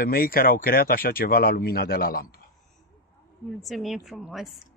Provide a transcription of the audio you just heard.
Femei care au creat așa ceva la lumina de la lampă. Mulțumim frumos!